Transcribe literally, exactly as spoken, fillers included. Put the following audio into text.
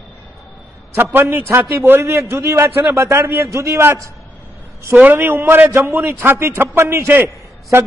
છપ્પનની છાતી બોલવી એક જુદી વાત છે ને બતાડવી એક જુદી વાત. સોળમી ઉંમરે જંબુની છાતી છપ્પનની છે.